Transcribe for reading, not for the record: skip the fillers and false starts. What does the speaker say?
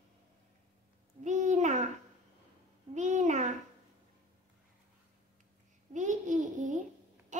Veena, Veena. VEE.